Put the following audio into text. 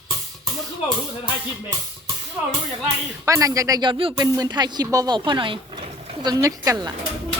มันคือเบารู้แต่ท้ายคลิปแม่คือเบารู้อย่างไร ป้านันอยากได้ยอดวิวเป็นหมื่นถ่ายคลิปบ่เว้าพ่อหน่อย กูก็เงิดกันล่ะ